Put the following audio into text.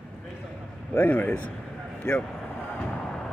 But anyways, yep.